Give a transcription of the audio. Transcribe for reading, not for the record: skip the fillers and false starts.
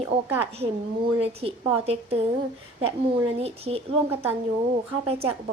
โอกาสเห็นมูลนิธิป่อเต็กตึ๊ง และมูลนิธิร่วมกตัญญูเข้าไปแจกอุป